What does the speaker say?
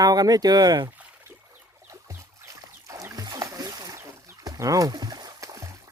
าวกันไม่เจอ เอา